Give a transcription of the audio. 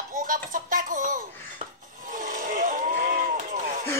뭐가 무섭다고?